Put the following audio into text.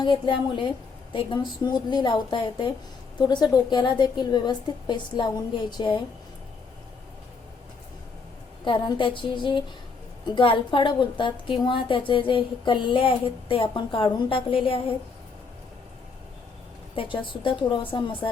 घेतल्यामुळे ते एकदम स्मूथली लावता येते. थोडंसं डोक्याला देखील व्यवस्थित पेस्ट लावून घ्यायची आहे, कारण त्याची जी गालफाडं बोलतात किंवा त्याचे जे कल्ले आहेत ते आपण काढून टाकलेले आहेत. त्याच्यातसुद्धा थोडासा मसाला.